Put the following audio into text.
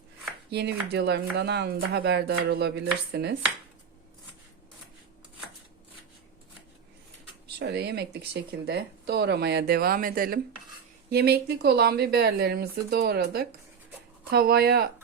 Yeni videolarımdan anında haberdar olabilirsiniz. Şöyle yemeklik şekilde doğramaya devam edelim. Yemeklik olan biberlerimizi doğradık. Tavaya